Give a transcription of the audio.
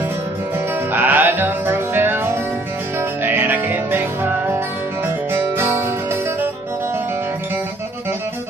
I done broke down and I can't make mine.